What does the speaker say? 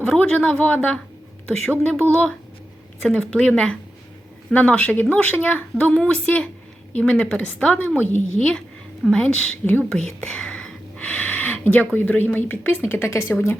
Вроджена вада, то що б не було, це не вплине на наше відношення до Мусі, і ми не перестанемо її менш любити. Дякую, дорогі мої підписники. Таке сьогодні.